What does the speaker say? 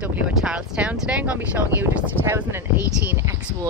W at Charlestown. Today I'm going to be showing you this 2018 X1.